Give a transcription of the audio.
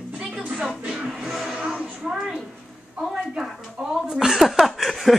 Think of something. I'm trying. All I've got are all the.